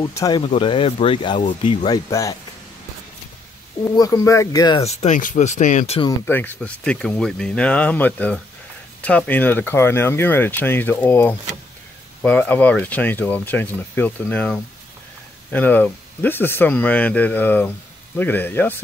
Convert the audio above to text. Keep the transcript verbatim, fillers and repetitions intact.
Tight, I'm gonna go to ad break. I will be right back. Welcome back, guys. Thanks for staying tuned. Thanks for sticking with me. Now, I'm at the top end of the car now. I'm getting ready to change the oil. Well, I've already changed the oil. I'm changing the filter now. And uh, this is something, man, that, uh, look at that. Y'all see?